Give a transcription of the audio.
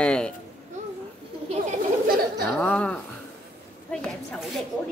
Đó. Thôi giảm sầu đẹp.